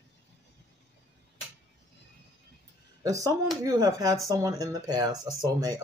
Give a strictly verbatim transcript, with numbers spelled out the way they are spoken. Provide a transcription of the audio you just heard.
If someone of you have had someone in the past, a soulmate,